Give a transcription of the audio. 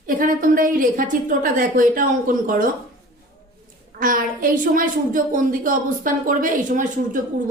এখানে তোমরা এই রেখাচিত্রটা দেখো, এটা অঙ্কন করো। আর এই সময় সূর্য কোন দিকে অবস্থান করবে? এই সময় সূর্য পূর্ব